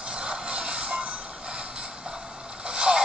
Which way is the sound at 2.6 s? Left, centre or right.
Right.